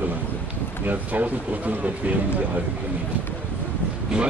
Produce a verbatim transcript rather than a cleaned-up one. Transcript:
Lang sind. Mehr als tausend Brücken überqueren diese alten Kanäle. Die